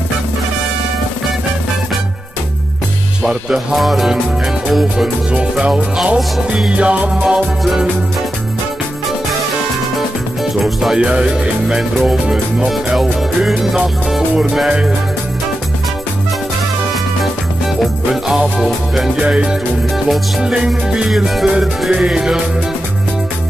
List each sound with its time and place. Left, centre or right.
3.3 s music: centre
5.3 s speech: centre
6.1 s music: centre
6.7 s speech: centre
9.9 s music: centre
11.0 s speech: centre
17.7 s music: centre
20.5 s speech: centre